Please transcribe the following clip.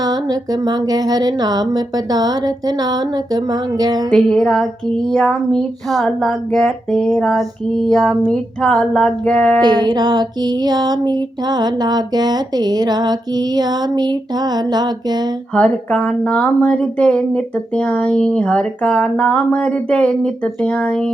नानक मांगै, हर नाम पदारथ नानक मांगै। तेरा किया मीठा लागै, तेरा किया मीठा लागै। तेरा किया मीठा लागै, तेरा किया मीठा लागै। हर का नाम हृदय नित ध्याई, हर का नाम हृदय नित ध्याई।